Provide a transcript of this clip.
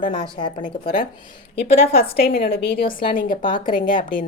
நான் ஷேர் பண்ணிக்க போகிறேன். இப்போ தான் ஃபஸ்ட் டைம் என்னோடய வீடியோஸ்லாம் நீங்கள் பார்க்குறீங்க அப்படின்னா.